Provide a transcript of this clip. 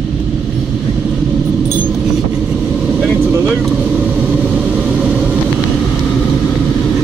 And into the loop.